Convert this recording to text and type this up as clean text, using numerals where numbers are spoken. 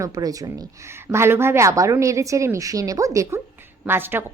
প্রয়োজন নেই। ভালোভাবে আবারও নেড়ে চেড়ে মিশিয়ে নেব। দেখুন মাছটা।